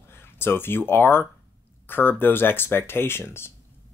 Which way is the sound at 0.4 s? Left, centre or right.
Left.